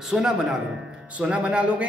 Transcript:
सोना बना लो। सोना बना लोगे।